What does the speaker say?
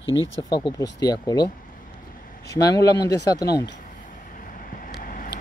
Chinuit să fac o prostie acolo și mai mult l-am îndesat înăuntru.